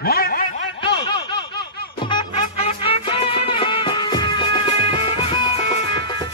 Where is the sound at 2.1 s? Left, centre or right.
Centre.